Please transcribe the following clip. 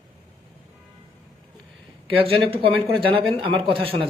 কেউ একজন একটু কমেন্ট করে জানাবেন আমার কথা শোনা।